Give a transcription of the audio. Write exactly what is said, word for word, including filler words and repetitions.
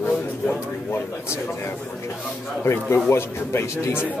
One three one in that second half, weren't you? I mean, it wasn't your base defense.